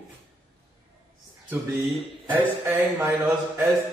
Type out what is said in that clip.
To be Sn minus S.